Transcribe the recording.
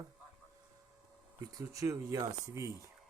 Підключив я свій.